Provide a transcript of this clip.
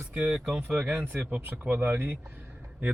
Wszystkie konferencje poprzekładali.